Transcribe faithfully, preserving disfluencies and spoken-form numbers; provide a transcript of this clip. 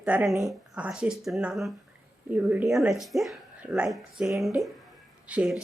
చేస్తారని ఆశిస్తున్నాను. ఈ వీడియో నచ్చితే లైక్ చేయండి, షేర్.